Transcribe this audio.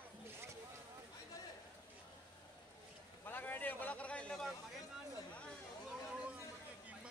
බලක වැඩේ උඹලා කරගන්න ඉන්න බං.